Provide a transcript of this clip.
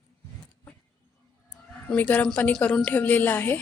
मी गरम पाणी करून ठेवलेलं आहे.